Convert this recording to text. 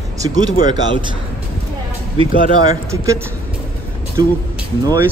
It's a good workout. We got our ticket to Neuss.